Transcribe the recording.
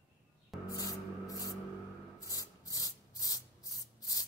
(no speech)